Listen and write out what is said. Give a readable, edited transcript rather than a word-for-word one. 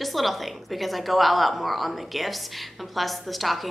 Just little things, because I go all out more on the gifts, and plus the stocking.